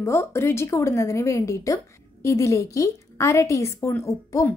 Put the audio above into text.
രുചി കൂടുന്നതിന് വേണ്ടിയിട്ടും ഇതിലേക്ക് അര ടീസ്പൂൺ ഉപ്പും.